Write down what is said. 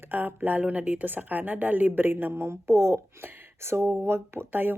Up, lalo na dito sa Canada, libre naman po. So, wag po tayong